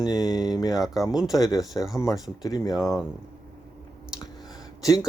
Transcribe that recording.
님의 아까 문자에 대해서 제가 한 말씀 드리면, 지금까지.